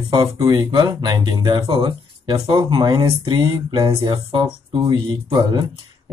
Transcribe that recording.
F of 2 equal 19. Therefore, f of minus 3 plus f of 2 equal.